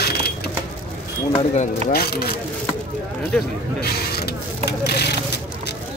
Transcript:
மூணு அடுக்கு கணக்கு இருக்கா? ரெண்டு.